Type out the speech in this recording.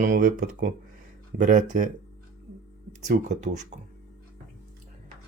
Даному випадку берете цю катушку.